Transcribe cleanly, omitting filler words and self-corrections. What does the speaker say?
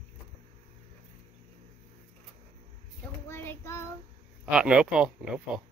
Don't let it go. No pull, no pull.